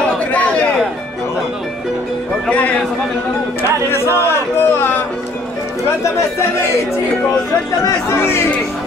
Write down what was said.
Ok. Dale, Balboa. Suéltame ese beat, chicos, suéltame ese beat.